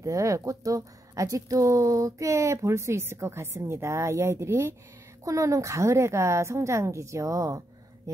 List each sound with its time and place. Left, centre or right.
0.0 s speech: right